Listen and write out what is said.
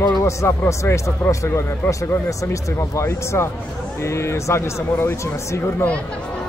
Ponovilo se zapravo sve isto od prošle godine. Prošle godine sam isto imao 2x-a i zadnji sam morao ići na sigurno.